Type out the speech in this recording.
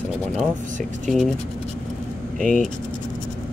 And a 1 off, 16, 8,